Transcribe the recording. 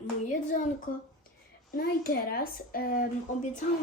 Moje jedzonko. No i teraz obiecałam.